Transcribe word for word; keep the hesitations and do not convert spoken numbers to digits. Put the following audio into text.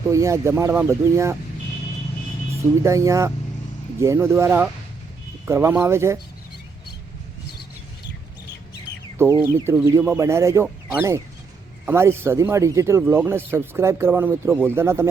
તો અહીંયા જમાડવા બધું અહીંયા સુવિધા અહીંયા જૈનો દ્વારા કરવામાં આવે છે. તો મિત્રો, વિડીયોમાં બનાવી રહેજો અને અમારી સદીમા ડિજિટલ બ્લોગને સબસ્ક્રાઈબ કરવાનું મિત્રો ભૂલતા ના તમે.